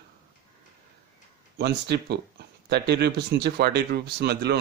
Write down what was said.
One strip 30 rupees నుంచి 40 rupees మధ్యలో.